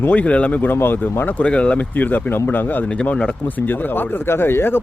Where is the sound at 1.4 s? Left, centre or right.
Centre.